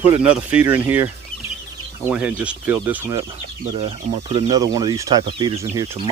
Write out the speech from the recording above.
Put another feeder in here. I went ahead and just filled this one up, but I'm gonna put another one of these type of feeders in here tomorrow.